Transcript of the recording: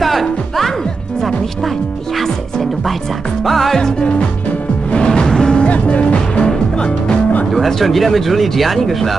Wann? Sag nicht bald. Ich hasse es, wenn du bald sagst. Bald! Du hast schon wieder mit Julie Gianni geschlafen.